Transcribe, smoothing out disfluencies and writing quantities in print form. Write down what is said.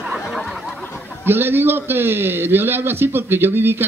Yo le digo que, yo le hablo así porque yo viví